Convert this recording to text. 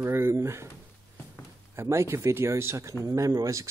Room and make a video so I can memorise.